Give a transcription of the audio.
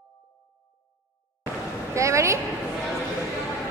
Okay, ready?